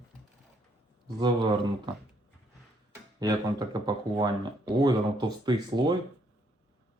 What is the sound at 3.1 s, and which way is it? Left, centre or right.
Speech, centre.